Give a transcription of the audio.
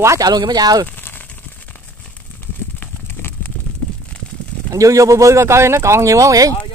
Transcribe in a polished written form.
Quá trời luôn kìa mấy cha ơi. Anh Dương vô bư bư coi coi nó còn nhiều không vậy?